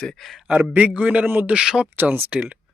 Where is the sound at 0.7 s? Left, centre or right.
Right.